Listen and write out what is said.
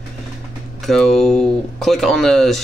Go click on the